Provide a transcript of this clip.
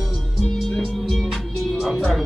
I'm talking.